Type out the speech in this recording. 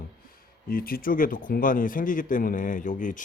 이 뒤쪽에도 공간이 생기기 때문에 여기.